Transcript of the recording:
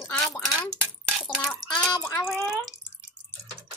We can now add our